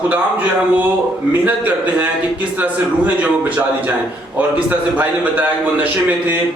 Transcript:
खुदाम जो है वो मेहनत करते हैं कि किस तरह से रूहें जो है वो बचा ली जाएं। और किस तरह से भाई ने बताया कि वो नशे में थे।